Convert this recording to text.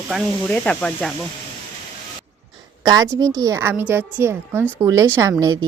দোকান ঘুরে তারপর যাব। কাজ মিটিয়ে আমি যাচ্ছি এখন স্কুলের সামনে দিয়ে।